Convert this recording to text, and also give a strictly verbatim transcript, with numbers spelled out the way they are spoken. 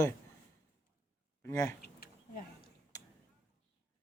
เป็นไง อร่อย